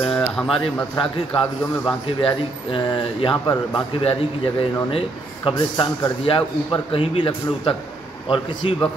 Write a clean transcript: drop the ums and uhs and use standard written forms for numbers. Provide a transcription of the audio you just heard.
हमारे मथुरा के कागजों में बांके बिहारी, यहाँ पर बांके बिहारी की जगह इन्होंने कब्रिस्तान कर दिया है। ऊपर कहीं भी लखनऊ तक और किसी वक्फ।